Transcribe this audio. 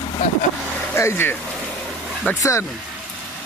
এই যে দেখছেন।